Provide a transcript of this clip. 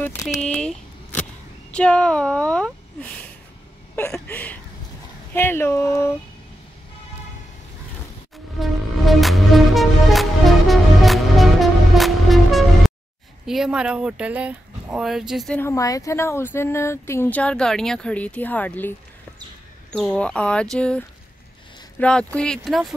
3 4। Hello. ये हमारा hotel है और जिस दिन हम आए थे ना उस दिन 3-4 गाड़ियाँ खड़ी थी हार्डली। तो आज रात को ही इतना।